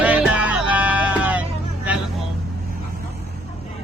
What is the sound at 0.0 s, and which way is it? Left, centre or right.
Music, centre.